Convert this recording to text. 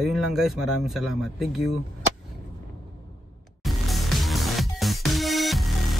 Ayun lang guys, maraming salamat. Thank you.